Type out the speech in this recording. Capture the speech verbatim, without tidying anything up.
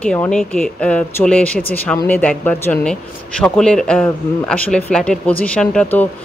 অনেকে চলে এসেছে সামনে দেখবার জন্যে। সকলের আসলে ফ্ল্যাটের পজিশনটা তো।